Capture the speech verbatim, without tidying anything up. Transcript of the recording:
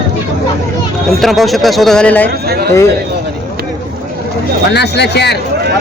तर मित्रांनो, पाहू शकता, सौदा झालेला आहे हे. पन्नासला चार.